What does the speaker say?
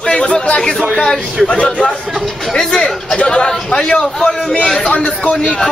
Facebook like it's all cash. Is it? Hey yo, follow me, it's _Nico.